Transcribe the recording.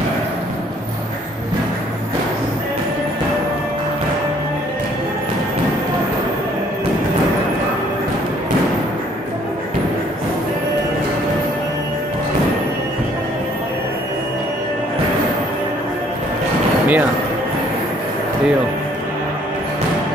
Μία, δύο.